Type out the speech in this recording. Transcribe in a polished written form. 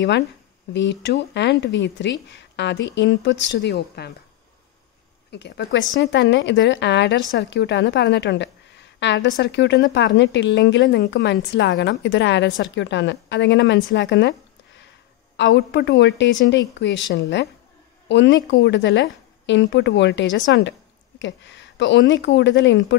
V1, V2 and V3 are the inputs to the op amp. Okay, അപ്പോൾ ക്വസ്റ്റിനിൽ തന്നെ ഇതൊരു adder സർക്യൂട്ടാണെന്ന് പറഞ്ഞിട്ടുണ്ട്. Adder circuit എന്ന് പറഞ്ഞിട്ടില്ലെങ്കിൽ നിങ്ങൾക്ക് മനസ്സിലാകണം ഇതൊരു ആഡർ സർക്യൂട്ടാണ്. അതെങ്ങനെ മനസ്സിലാക്കുന്നത്? ഔട്ട്പുട്ട് വോൾട്ടേജിന്റെ ഇക്വേഷനിൽ ഒന്നിൽ കൂടുതൽ ഇൻപുട്ട് വോൾട്ടേജസ് ഉണ്ട്. ഓക്കെ, അപ്പോൾ ഒന്നിൽ കൂടുതൽ ഇൻപുട്ട്